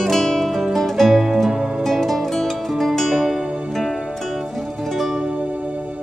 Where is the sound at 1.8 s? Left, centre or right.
Centre.